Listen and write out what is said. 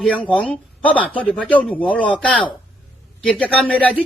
พียงของพระบาทสมเด็จพระเจ้าอยู่หัวร9กิจกรรมใดๆที่